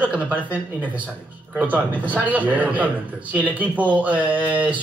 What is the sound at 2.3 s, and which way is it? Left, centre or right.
Speech, centre.